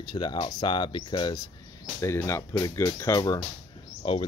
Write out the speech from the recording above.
To the outside because they did not put a good cover over.